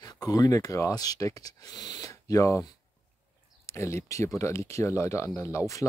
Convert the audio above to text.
Grüne Gras steckt. Ja, er lebt hier bei der Alikia leider an der Laufleine.